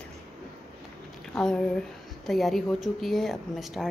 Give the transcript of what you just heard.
और तैयारी हो चुकी है, अब हम स्टार्ट।